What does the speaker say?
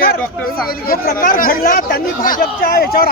जो प्रकार घडला, त्यांनी भाजपच्या याच्यावर.